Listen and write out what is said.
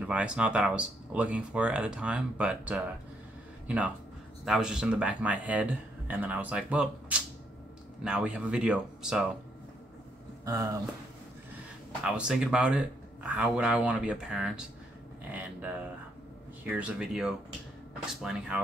Advice. Not that I was looking for it at the time, but you know, that was just in the back of my head. And then I was like, well, now we have a video. So I was thinking about it. How would I want to be a parent? And here's a video explaining how.